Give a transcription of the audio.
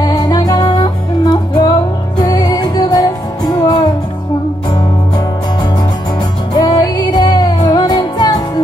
And I got a lump in my throat, 'cause the best words wrong. Lady, running down to